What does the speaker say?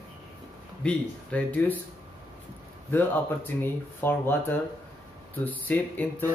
B. Reduce the opportunity for water to seep into